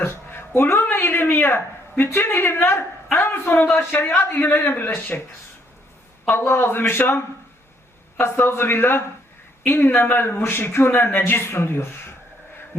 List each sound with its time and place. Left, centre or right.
0.0 s a sound: left
2.1 s a woman's voice: left
4.4 s a woman's voice: left
8.2 s a woman's voice: left